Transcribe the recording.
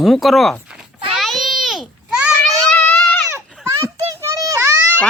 હું કરો?